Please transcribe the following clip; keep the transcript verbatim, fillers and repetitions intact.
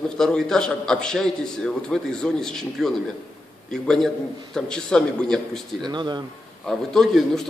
На второй этаж, общаетесь вот в этой зоне с чемпионами. Их бы они там часами бы не отпустили. Ну да. А в итоге, ну что.